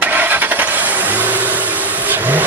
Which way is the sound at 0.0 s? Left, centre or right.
Right.